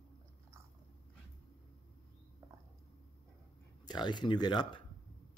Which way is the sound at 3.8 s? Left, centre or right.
Centre.